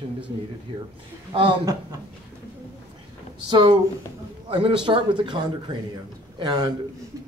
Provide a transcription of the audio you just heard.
Is needed here. So I'm going to start with the chondrocranium, and